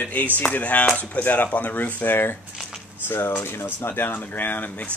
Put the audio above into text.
AC to the house. We put that up on the roof there, so you know it's not down on the ground. It makes